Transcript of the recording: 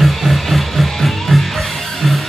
(no speech)